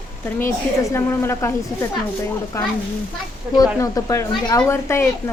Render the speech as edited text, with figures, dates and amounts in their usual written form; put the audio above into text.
तर मी एकटीच असल्यामुळं मला काही सुचत नव्हतं, एवढं काम होत नव्हतं, पण म्हणजे आवरता येत नव्हतं.